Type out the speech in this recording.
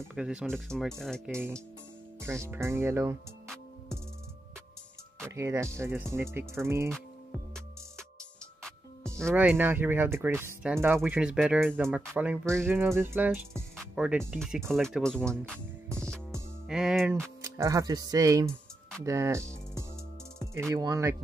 Because this one looks more like a transparent yellow. But hey, that's just nitpick for me. Alright, now here we have the greatest standoff. Which one is better, the McFarlane version of this Flash or the DC Collectibles ones? And I have to say that if you want like